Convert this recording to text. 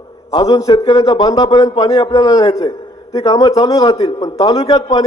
अजून शेतकऱ्यांच्या बांधापर्यंत पाणी आपल्याला न्यायचंय, ती कामं चालू राहतील, पण तालुक्यात पाणी.